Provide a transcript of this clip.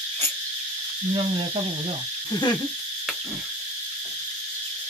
Nang le ta bu da.